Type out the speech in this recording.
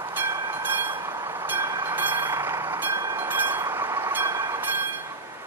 (no speech)